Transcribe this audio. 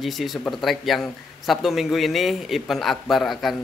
GC Supertrac yang Sabtu Minggu ini event akbar akan